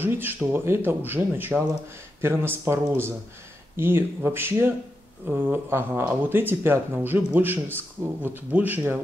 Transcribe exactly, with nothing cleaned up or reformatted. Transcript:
Что это уже начало пероноспороза. И вообще, э, ага, а вот эти пятна уже больше, вот больше я